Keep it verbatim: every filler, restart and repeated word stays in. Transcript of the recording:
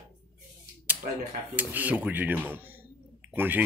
Vai minha capinha. Suco de limão. Com gengibre.